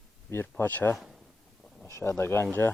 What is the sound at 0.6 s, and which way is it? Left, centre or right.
Speech, left.